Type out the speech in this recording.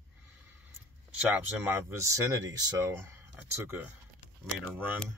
Shops in my vicinity. So I made a run.